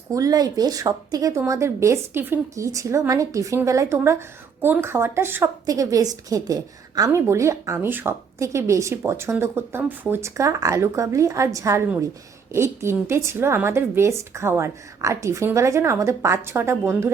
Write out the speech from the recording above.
School লাইফে সবথেকে তোমাদের বেস্ট টিফিন কী ছিল? মানে টিফিন বেলায় তোমরা কোন খাবারটা সবথেকে বেস্ট খেতে? আমি বলি, আমি সবথেকে বেশি পছন্দ করতাম ফুচকা, আলু কাবলি আর ঝালমুড়ি। এই তিনটে ছিল আমাদের বেস্ট খাবার। আর টিফিন বেলায় যেন আমাদের 5-6টা বন্ধুর।